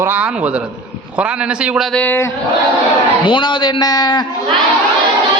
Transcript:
குர்ஆன் ஓதுறது. குர்ஆன் என்ன செய்யக்கூடாது? மூணாவது என்ன?